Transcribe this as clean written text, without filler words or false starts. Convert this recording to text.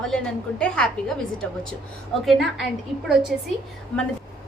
కావాలి అని అనుకుంటే హ్యాపీగా విజిట్ అవ్వచ్చు, ఓకేనా? అండ్ ఇప్పుడు వచ్చేసి మన